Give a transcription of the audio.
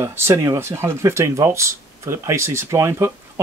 Setting of 115 volts for the AC supply input.